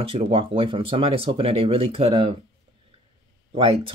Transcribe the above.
You to walk away from. Somebody's hoping that they really could have like